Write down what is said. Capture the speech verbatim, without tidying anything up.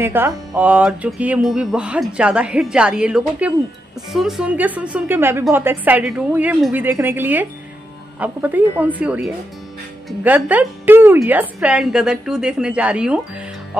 का, और जो कि ये मूवी बहुत ज़्यादा हिट जा रही है। लोगों के सुन सुन के सुन सुन के मैं भी बहुत एक्साइटेड हूँ ये मूवी देखने के लिए। आपको पता ही है कौन सी हो रही है, Gadar two. Yes friend, Gadar two देखने जा रही हूँ।